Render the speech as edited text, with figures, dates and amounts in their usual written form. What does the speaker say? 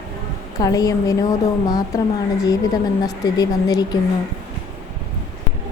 കളിയും വിനോദവും മാത്രമാണ് ജീവിതമെന്ന സ്ഥിതി വന്നിരിക്കുന്നു.